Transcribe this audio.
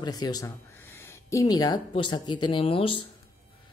Preciosa. Y mirad, pues aquí tenemos.